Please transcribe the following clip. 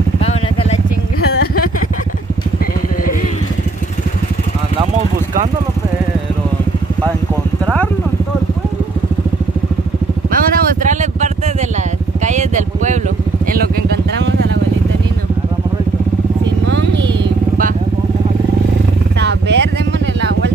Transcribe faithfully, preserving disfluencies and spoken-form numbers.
Vámonos a la chingada. Entonces, andamos buscándolo, pero para encontrarlo en todo el pueblo. Vamos a mostrarles parte de las calles del pueblo, en lo que encontramos al abuelito Nino. Simón y va. A ver, démosle la vuelta.